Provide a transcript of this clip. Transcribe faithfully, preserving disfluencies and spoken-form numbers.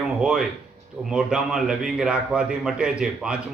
હોય તો મોઢામાં લવિંગ રાખવાથી મટે છે. પાંચમું.